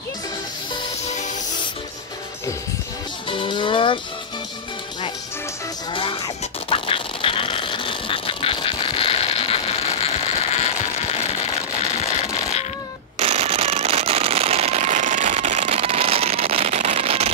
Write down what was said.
Right.